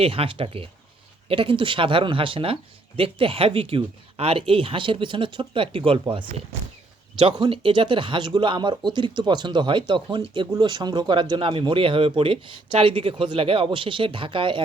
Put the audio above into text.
এই হাঁসটাকে। এটা কিন্তু সাধারণ হাঁস না, দেখতে হ্যাভি কিউট। আর এই হাঁসের পিছনে ছোট্ট একটি গল্প আছে। যখন এ জাতের হাঁসগুলো আমার অতিরিক্ত পছন্দ হয়, তখন এগুলো সংগ্রহ করার জন্য আমি মরিয়া হয়ে পড়ি, চারিদিকে খোঁজ লাগাই। অবশেষে ঢাকায়।